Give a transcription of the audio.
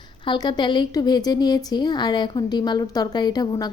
হালকা তেলে একটু ভেজে নিয়েছি। আর এখন ডিম আলুর তরকারিটা ভুনা।